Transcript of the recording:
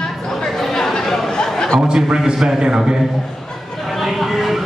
I want you to bring us back in, okay?